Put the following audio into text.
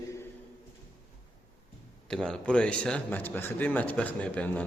Deməli, bura isə mətbəxidir. Mətbəx mebelindən.